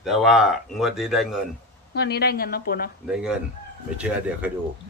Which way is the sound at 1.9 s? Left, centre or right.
Left.